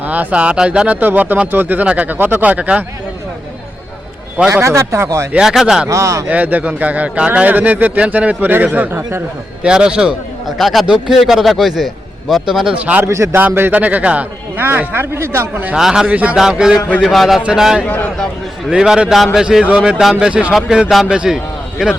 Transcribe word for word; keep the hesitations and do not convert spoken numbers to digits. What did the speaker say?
আচ্ছা, আঠাশ ধানের তো বর্তমান চলতেছে না কাকা। কত কয় কাকা? কয় কত? এক হাজার টাকা কয়। এক হাজার? হ্যাঁ। এই দেখুন কাকা, কাকা এই জন্যই টেনশনে পড়ে গেছে। তেরোশো। আর কাকা দুঃখে এই কথাটা কইছে, বর্তমানে সার বিষের দাম বেশি, তাই না কাকা? না, সার বিষের দাম কোন? সার বিষের দাম কিছু খুঁজে পাওয়া যাচ্ছে না, লিভারের দাম বেশি, জমির দাম বেশি, সব কিছুর দাম বেশি, কিন্তু।